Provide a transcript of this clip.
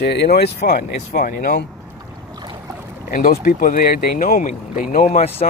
You know, it's fun. It's fun, you know. And those people there, they know me. They know my son.